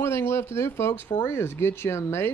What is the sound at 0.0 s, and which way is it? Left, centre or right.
Speech, left.